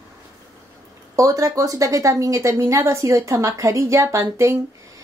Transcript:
Otra cosita que también he terminado ha sido esta mascarilla Pantene.